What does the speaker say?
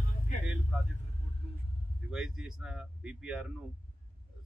Detail project రిపోర్ట్ను revise చేసిన డిపిఆర్ను.